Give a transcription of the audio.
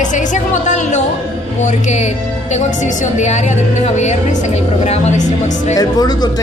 Presencia como tal no, porque tengo exhibición diaria de lunes a viernes en el programa de Extremo a Extremo. El público te